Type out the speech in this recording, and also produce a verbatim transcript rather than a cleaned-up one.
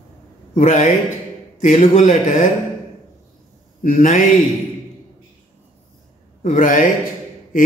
Write Telugu letter Nai. Write.